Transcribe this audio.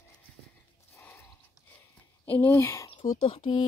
Ini butuh di.